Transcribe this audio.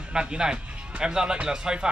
Đặt như này, em ra lệnh là xoay phải.